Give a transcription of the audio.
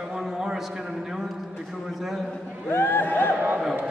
One more, it's kind of a new one. You cool with that? Yeah.